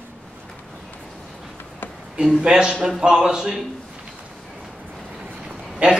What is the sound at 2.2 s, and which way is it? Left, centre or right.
A man's voice, centre.